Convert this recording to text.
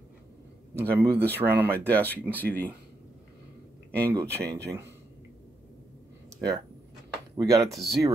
As I move this around on my desk, you can see the angle changing. There. We got it to 0.